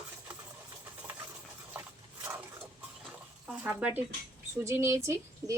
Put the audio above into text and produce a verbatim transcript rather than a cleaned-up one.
Half বাটি সুজি নিয়েছি, দিয়ে।